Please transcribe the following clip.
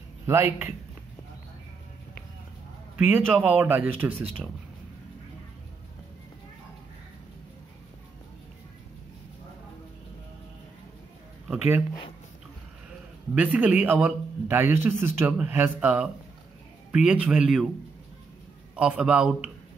Like pH of our digestive system. Okay, basically our digestive system has a pH value of about